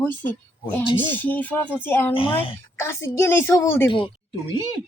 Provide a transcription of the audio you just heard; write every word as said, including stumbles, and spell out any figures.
হইছে এখন সেই ফলা তুলছি, এখন মনে হয় কাছে গেলেই সবল দেবো। তুমি।